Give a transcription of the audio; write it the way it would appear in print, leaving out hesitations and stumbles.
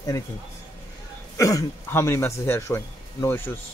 Anything. How many messages here showing? No issues.